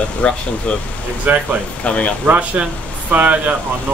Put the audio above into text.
Russians were exactly coming up. Russian failure on.